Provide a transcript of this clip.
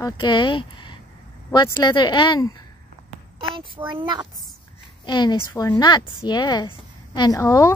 Okay. What's letter N? N for nuts. N is for nuts, yes. And O?